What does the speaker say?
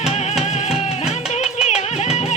நான் தூங்கி ஆட.